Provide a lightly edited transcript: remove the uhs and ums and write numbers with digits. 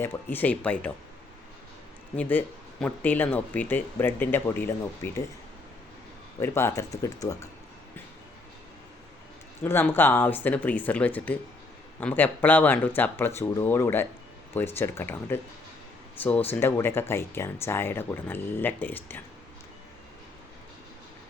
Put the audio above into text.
ഈ ഷേപ്പായിട്ടോ. ഇനി ഇത് മുട്ടയിലൊന്ന് ഒപ്പിയിട്ട് ബ്രെഡിന്റെ പൊടിയിലൊന്ന് ഒപ്പിയിട്ട് ഒരു പാത്രത്തിൽ എടുത്ത് വെക്കാം. എന്നിട്ട് നമുക്ക് ആവശ്യത്തിന് ഫ്രീസറിൽ വെച്ചിട്ട് നമുക്ക് എപ്പോഴാണ് വേണ്ടത് വെച്ചാൽ അപ്പള ചൂടോടുകൂടെ പൊരിച്ചെടുക്കട്ടോ. എന്നിട്ട് സോസിന്റെ കൂടെയൊക്കെ കഴിക്കാൻ ചായയുടെ കൂടെ നല്ല ടേസ്റ്റാണ്.